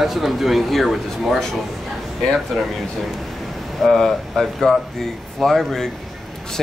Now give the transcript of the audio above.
That's what I'm doing here with this Marshall amp that I'm using. I've got the FlyRig